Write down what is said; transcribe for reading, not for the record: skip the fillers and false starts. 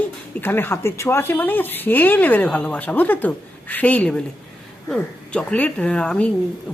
এখানে হাতের ছোঁয়া আছে, মানে সেই লেভেলে ভালোবাসা, বুঝলে তো, সেই লেভেলে চকলেট। আমি।